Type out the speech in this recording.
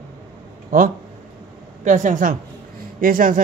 哦，不要向上，越向上。